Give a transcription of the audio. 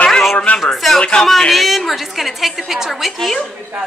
You all remember. So really come on in. We're just going to take the picture with you.